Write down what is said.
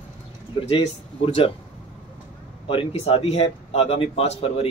ब्रजेश गुर्जर और इनकी शादी है आगामी 5 फरवरी।